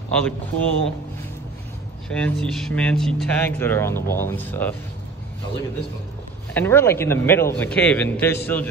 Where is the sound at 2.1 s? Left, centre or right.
Centre.